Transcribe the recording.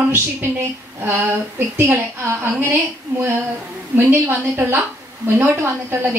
ഓണർഷിപ്പിന്റെ വ്യക്തികളെ അങ്ങനെ മുന്നിൽ വന്നിട്ടുള്ള, മുന്നോട്ട് വന്നിട്ടുള്ള.